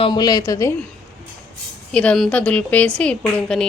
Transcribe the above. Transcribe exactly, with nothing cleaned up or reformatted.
మామూలు అవుతుంది. ఇదంతా దులిపేసి ఇప్పుడు ఇంకా.